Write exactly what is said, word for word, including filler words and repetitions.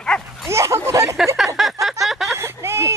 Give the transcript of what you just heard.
いや、これ。レイ。